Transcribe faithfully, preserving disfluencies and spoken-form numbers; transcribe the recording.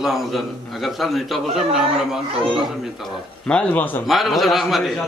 Agar sal nito bo'lsa, mana hamma topib olasan, men topaman. Mayli bo'lsam. Mayli bo'lsa, rahmat.